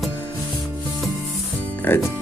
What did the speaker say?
Evet.